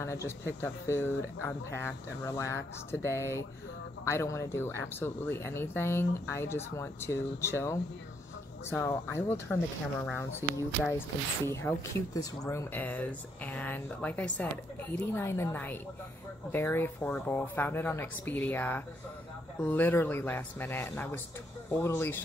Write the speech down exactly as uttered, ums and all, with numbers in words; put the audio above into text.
I just picked up food, unpacked, and relaxed today. I don't want to do absolutely anything. I just want to chill. So I will turn the camera around so you guys can see how cute this room is. And like I said, eighty-nine a night. Very affordable. Found it on Expedia literally last minute, and I was totally